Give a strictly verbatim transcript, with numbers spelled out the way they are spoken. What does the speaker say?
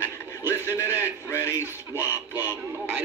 Listen to that, Freddy. Swap 'em. I